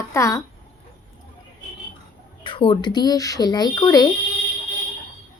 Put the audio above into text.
পাতা ঠোঁট দিয়ে সেলাই করে।